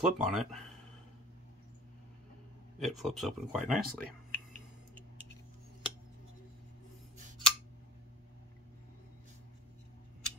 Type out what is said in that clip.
Flip on it, it flips open quite nicely.